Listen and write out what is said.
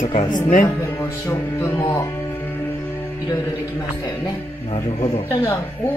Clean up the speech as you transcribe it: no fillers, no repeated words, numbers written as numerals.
とかですね。カフェもショップもいろいろできましたよね。なるほど。ただ。